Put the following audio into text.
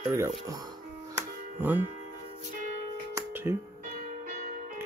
There we go. 1, 2.